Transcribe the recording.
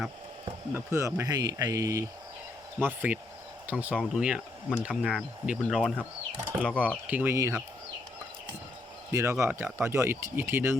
ครับ เพื่อไม่ให้ไอ้ MOSFET ทั้งสองตรงเนี้ยมันทำงานเดี๋ยวมันร้อนครับเราก็ทิ้งไว้อย่างนี้ครับ เดี๋ยวเราก็จะต่อยอดอีกทีนึง